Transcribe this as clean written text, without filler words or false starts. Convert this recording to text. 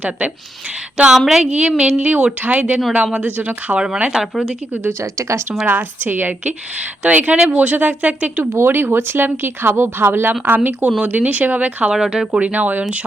তো আমরাই গিয়ে মেনলি ওঠাই, দেন ওরা আমাদের জন্য খাবার বানায়। তারপরে দেখি দু চারটে কাস্টমার আসছেই আর কি। তো এখানে বসে থাকতে থাকতে একটু বোরই হচ্ছিলাম, কি খাবো ভাবলাম। আমি কোনো দিনই সেভাবে খাবার অর্ডার করি না, অয়ন।